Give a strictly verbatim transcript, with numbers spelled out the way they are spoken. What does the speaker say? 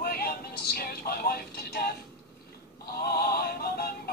A M and scares my wife to death. I'm a member.